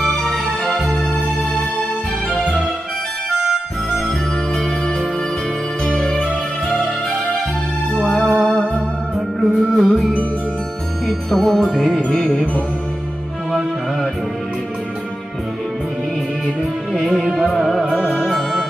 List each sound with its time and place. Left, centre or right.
0.0 s music: centre
5.9 s music: centre
8.3 s music: centre
12.3 s music: left
16.9 s music: centre